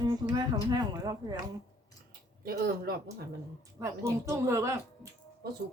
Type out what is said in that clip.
คุณแม่ทำแห้งเหมือนรอบที่แล้ว เออรอบก็หามัน แบบกวางตุ้งเลยก็ ก็สุก